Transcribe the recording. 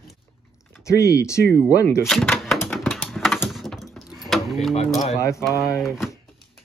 3, 2, 1, go shoot. Okay, 5-5. 5-5.